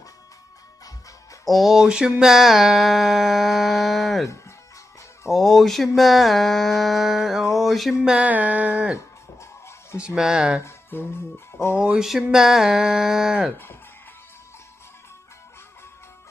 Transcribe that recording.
Ocean Man, Ocean Man, Ocean Man, Ocean Man, Ocean Man.